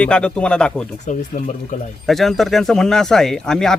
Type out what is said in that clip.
कागद तुम्हाला दाखवतो. 26 नंबर बुकल आहे. त्याच्यानंतर त्यांचं म्हणणं असं आहे, आम्ही.